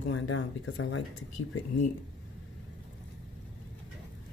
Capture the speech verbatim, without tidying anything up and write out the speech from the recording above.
Going down because I like to keep it neat.